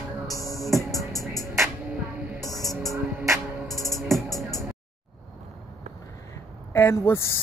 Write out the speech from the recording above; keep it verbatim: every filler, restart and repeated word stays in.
And what's